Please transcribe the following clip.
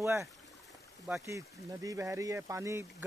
हुआ है, बाकी नदी बह रही है, पानी।